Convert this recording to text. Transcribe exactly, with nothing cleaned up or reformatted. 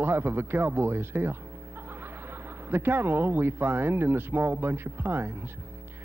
Life of a cowboy is hell. The cattle we find in a small bunch of pines.